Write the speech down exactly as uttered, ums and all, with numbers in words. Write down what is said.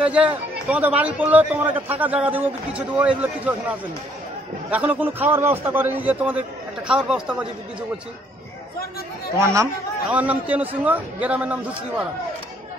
যে তোমাদের বাড়ি পড়লো, তোমার একটা থাকার জায়গা দেবো, কিছু দেবো, এগুলো কিছু এখানে আসেনি। এখনো কোনো খাওয়ার ব্যবস্থা করেনি যে তোমাদের একটা খাওয়ার ব্যবস্থা করছি, কিছু করছি। তোমার নাম? আমার নাম তেনু সিংহ, গ্রামের নাম ধুসরিপাড়া।